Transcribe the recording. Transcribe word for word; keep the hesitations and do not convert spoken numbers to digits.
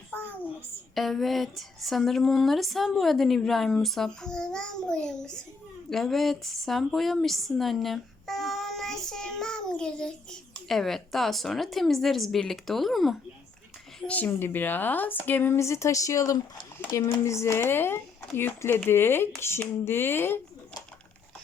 Varmış. Evet, sanırım onları sen boyadın İbrahim Musab. Ben boyamışım. Evet, sen boyamışsın annem. Ben onları silmem gerek. Evet, daha sonra temizleriz birlikte, olur mu? Şimdi biraz gemimizi taşıyalım. Gemimize yükledik. Şimdi.